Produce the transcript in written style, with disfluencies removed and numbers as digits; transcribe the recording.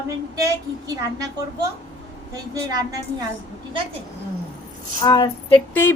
কমেন্টে কি কি রান্না করব সেই সেই রান্না নিয়ে আসবো, ঠিক আছে? আর দেখতেই।